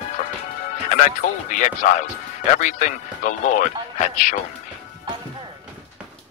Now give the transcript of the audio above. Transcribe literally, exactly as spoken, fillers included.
From me. And I told the exiles everything the Lord had shown me.